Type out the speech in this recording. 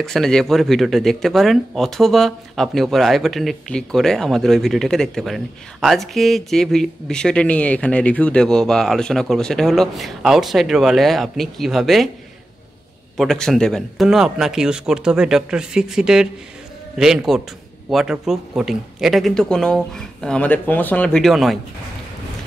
সেকশানে যেয়ে পরে ভিডিওটা দেখতে পারেন, অথবা আপনি উপরে আই বাটনে ক্লিক করে আমাদের ওই ভিডিওটাকে দেখতে পারেন। আজকে যে বিষয়টা নিয়ে এখানে রিভিউ দেব বা আলোচনা করব সেটা হলো আউটসাইডের বেলায় আপনি কিভাবে প্রোটেকশন দেবেন। জন্য আপনাকে ইউজ করতে হবে ডক্টর ফিক্সিটের raincoat waterproof coating. এটা কিন্তু কোনো আমাদের প্রমোশনাল ভিডিও নয়।